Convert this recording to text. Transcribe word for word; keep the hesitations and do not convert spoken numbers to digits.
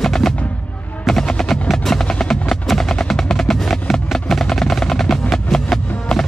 (no speech)